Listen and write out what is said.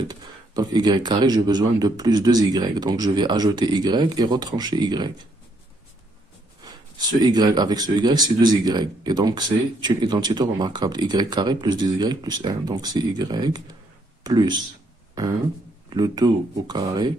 Donc y carré, j'ai besoin de plus 2y. Donc je vais ajouter y et retrancher y. Ce y avec ce y, c'est 2y. Et donc c'est une identité remarquable. Y carré plus 2y plus 1. Donc c'est y plus 1, le tout au carré.